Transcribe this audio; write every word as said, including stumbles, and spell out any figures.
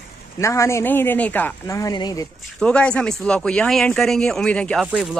नहाने नहीं देने का, नहाने नहीं देते। तो गाइस हम इस व्लॉग को यहाँ ही एंड करेंगे। उम्मीद है कि आपको ये व्लॉग।